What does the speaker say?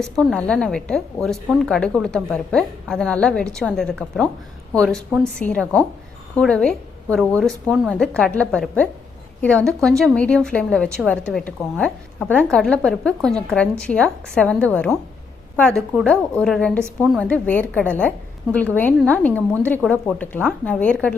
Spoon நல்லெண்ணெய் விட்டு 1 spoon கடுகு உளுத்தம் பருப்பு, அது நல்லா வெடித்து வந்ததுக்கப்புறம் 1 ஸ்பூன் சீரகம், கூடவே ஒரு ஸ்பூன் வந்து கடலைப்பருப்பு. இதை வந்து கொஞ்சம் மீடியம் ஃப்ளேமில் வச்சு வறுத்து விட்டுக்கோங்க. அப்போ தான் கடலைப்பருப்பு கொஞ்சம் க்ரன்ச்சியாக செவந்து வரும். இப்போ அது கூட ஒரு 2 ஸ்பூன் வந்து வேர்க்கடலை. உங்களுக்கு வேணும்னா நீங்கள் முந்திரி கூட போட்டுக்கலாம். நான் வேர்க்கடலை.